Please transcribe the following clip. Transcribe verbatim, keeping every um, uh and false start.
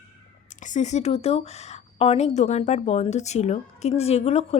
CC টুতেও অনেক দোকানপাট বন্ধ ছিল, কিন্তু যেগুলো খোলা।